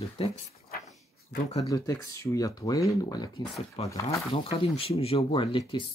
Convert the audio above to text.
Le texte. Donc هاد le texte شوية طويل ولكن c'est pas grave. Donc غادي نمشيو نجاوبو على les questions.